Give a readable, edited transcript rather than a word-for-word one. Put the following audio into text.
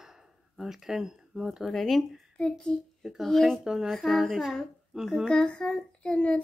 Արդեն մոտ օրերին կկախենք տոնածառեր։ Կկախենք։